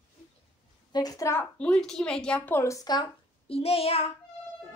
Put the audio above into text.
Vectra Multimedia Polska, Inea.